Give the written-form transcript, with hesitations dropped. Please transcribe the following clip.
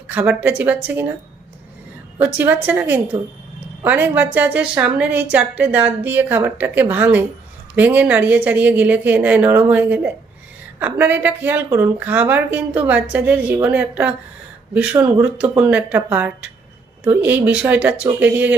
খাবারটা চিবাচ্ছে কি না? ও চিবাচ্ছে না কিন্তু। অনেক বাচ্চা আছে সামনের এই চারটে দাঁত দিয়ে খাবারটাকে ভাঙে, ভেঙে নাড়িয়ে চাড়িয়ে গিলে খেয়ে নেয় নরম হয়ে গেলে। আপনারা এটা খেয়াল করুন, খাবার কিন্তু বাচ্চাদের জীবনে একটা ভীষণ গুরুত্বপূর্ণ একটা পার্ট। তো এই বিষয়টা চোখ এড়িয়ে গেলে।